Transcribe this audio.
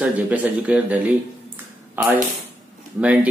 JPS Educare Delhi. आज मैं।